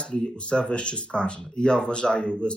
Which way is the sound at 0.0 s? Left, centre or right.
Left.